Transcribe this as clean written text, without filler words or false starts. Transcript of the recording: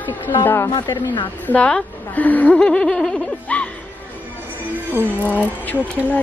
Clown m-a terminat. Da? Da. Vai, ce ochelari.